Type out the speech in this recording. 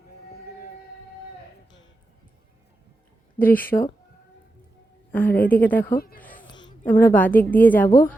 দৃশ্য। আর এদিকে দেখো আমরা বাঁদিক দিয়ে যাব।